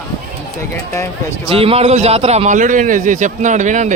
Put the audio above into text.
Second time festival. G Madugula జాతర మల్లుడు చెప్తున్నాడు వినండి.